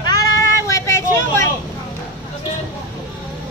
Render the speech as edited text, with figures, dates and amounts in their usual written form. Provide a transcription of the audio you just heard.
来来来，卖白手卖。